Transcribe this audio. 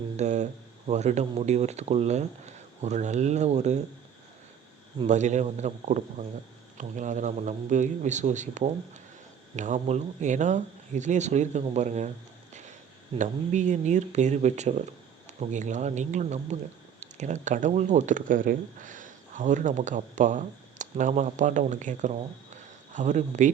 இந்த வருடம் முடிவறதுக்குள்ளே ஒரு நல்ல ஒரு பதிலை வந்து நமக்கு கொடுப்பாங்க. ஓகேங்களா? அதை நம்ம நம்பி விசுவசிப்போம் நாமளும். ஏன்னா இதுலேயே சொல்லியிருக்காங்க பாருங்கள், நம்பிய நீர் பேறு பெற்றவர். ஓகேங்களா? நீங்களும் நம்புங்க. ஏன்னா கடவுள்னு ஒருத்தர் இருக்கார், அவர் நமக்கு அப்பா. நாம் அப்பாட்ட ஒன்று கேட்குறோம், அவர் வெயிட்.